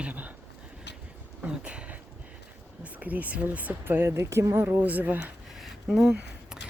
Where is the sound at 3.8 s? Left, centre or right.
Right.